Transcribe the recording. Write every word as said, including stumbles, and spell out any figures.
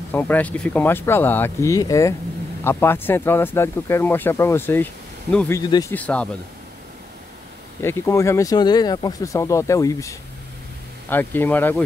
São praias que ficam mais pra lá. Aqui é a parte central da cidade que eu quero mostrar pra vocês no vídeo deste sábado. E aqui, como eu já mencionei, né, a construção do Hotel Ibis aqui em Maragogi.